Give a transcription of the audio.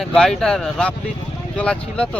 গাড়িটা রাফলি চলাচ্ছিল তো।